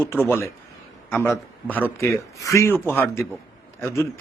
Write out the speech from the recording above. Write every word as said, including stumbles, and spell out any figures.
বলে আমরা ভারতকে ফ্রি উপহার দিব। যদি।